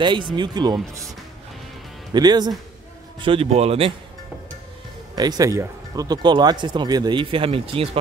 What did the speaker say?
10 mil quilômetros. Beleza? Show de bola, né? É isso aí, ó. Protocolo A que vocês estão vendo aí, ferramentinhas para